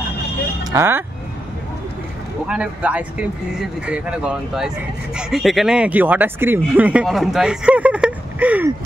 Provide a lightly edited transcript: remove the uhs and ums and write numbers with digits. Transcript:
হ্যাঁ, ওখানে আইসক্রিম ফ্রিজের ভিতরে, এখানে গরম তো আইসক্রিম। এখানে কি hot ice cream? গরম তো আইসক্রিম।